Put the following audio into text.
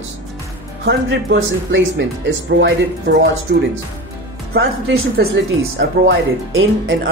100% placement is provided for all students. Transportation facilities are provided in and